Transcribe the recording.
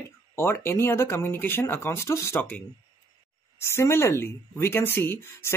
or any other communication accounts to stalking. Similarly, we can see